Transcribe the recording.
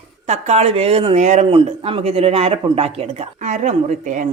തക്കാളി വേകുന്ന നേരം കൊണ്ട് നമുക്കിതിലൊരു അരപ്പുണ്ടാക്കിയെടുക്കാം. അരമുറി തേങ്ങ.